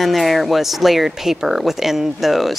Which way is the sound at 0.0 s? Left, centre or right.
Centre.